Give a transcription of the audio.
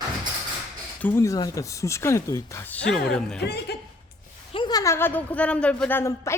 두 분이서 하니까 순식간에 또 다 실어버렸네요. 그러니까 행사 나가도 그 사람들보다는 빨리.